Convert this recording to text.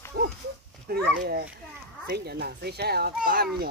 Xeeb cov nas xeeb saib pab me nyuam.